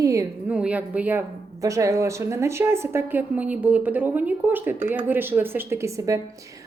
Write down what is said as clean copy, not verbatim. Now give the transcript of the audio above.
Ну, якби я вважала, що не на часі, так як мені були подаровані кошти, то я вирішила все ж таки себе.